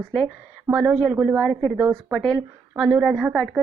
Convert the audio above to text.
Bhosale, Manoj Yelgulwar, Firdaus Patel, Anuradha Katkar.